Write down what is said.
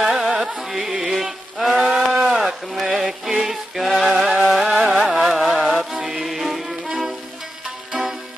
Αχ, με έχεις κάψει.